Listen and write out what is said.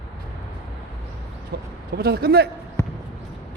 접어쳐서 끝내!